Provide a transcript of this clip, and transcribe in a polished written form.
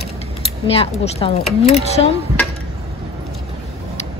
Me ha gustado mucho.